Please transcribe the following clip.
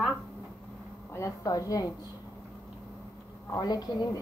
Olha só, gente. Olha que lindo.